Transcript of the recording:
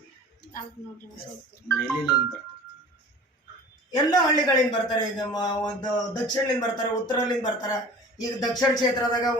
ನಾಲ್ಕು ನೋಡ್ರಿ. ಅಂದ್ರೆ ಎಲ್ಲೆಲ್ಲಿಂದ ಬರ್ತಾರೆ? ಎಲ್ಲ ಹಳ್ಳಿಗಳಿಂದ ಬರ್ತಾರೆ. ಈಗ ಒಂದು ದಕ್ಷಿಣದಿಂದ ಬರ್ತಾರೆ, ಉತ್ತರದಿಂದ ಬರ್ತಾರೆ. ಈಗ ದಕ್ಷಿಣ ಕ್ಷೇತ್ರದಾಗ.